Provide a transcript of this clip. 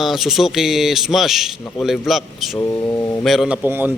Suzuki Smash na kulay black. So meron na pong on